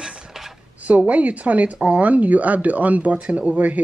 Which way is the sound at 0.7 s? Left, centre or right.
Right.